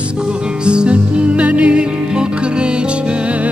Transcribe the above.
Se meni okreće.